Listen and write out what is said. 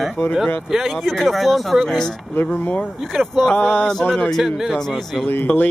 Photograph the Yeah, you could have flown for at least Livermore. You could have flown for at least another 10 minutes easy. Belize.